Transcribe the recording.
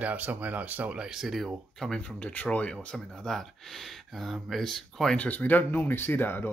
Out somewhere like Salt Lake City or coming from Detroit or something like that. It's quite interesting. We don't normally see that a lot.